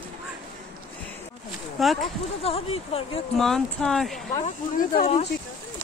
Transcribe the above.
Bak. Bak burada daha büyük var Göktuğ. Mantar. Bak burada da var.